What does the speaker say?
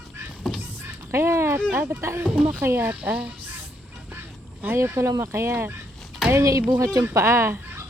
Kayat, ah, ba't ayaw kumakayat, ah? Ayaw pala umakayat. Ayaw niya ibuhat yung paa.